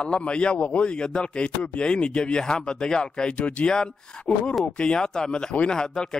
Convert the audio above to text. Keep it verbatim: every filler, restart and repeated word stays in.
Dagaalamaya waqooyiga dalka Etoobiya inay gebi ahaanba dagaalka ay joojiyaan. Uhuru Kenyatta, madaxweynaha dalka.